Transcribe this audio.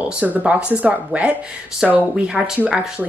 So the boxes got wet, so we had to actually